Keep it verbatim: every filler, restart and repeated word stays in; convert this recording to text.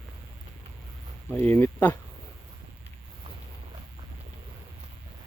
Mainit na.